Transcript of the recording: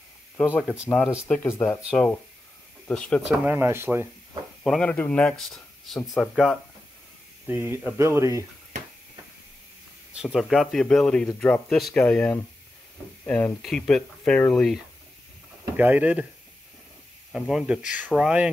Feels like it's not as thick as that, so this fits in there nicely. What I'm going to do next, since I've got the ability to drop this guy in and keep it fairly guided, I'm going to try and